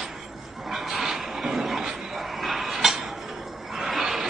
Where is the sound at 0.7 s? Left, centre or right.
Centre.